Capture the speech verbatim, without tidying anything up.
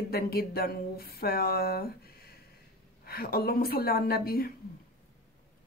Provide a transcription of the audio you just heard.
جدا جدا. وفي اللهم صل على النبي.